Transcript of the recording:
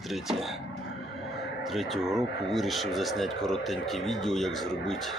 Третього року вирішив засняти коротеньке відео, як зробити.